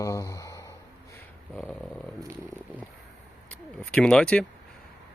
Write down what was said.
В кімнаті.